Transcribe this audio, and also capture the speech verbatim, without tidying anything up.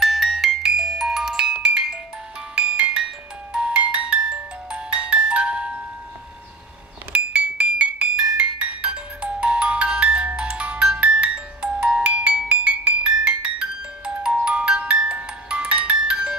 (no speech)